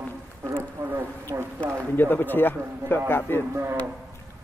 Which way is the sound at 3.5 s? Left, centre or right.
Right.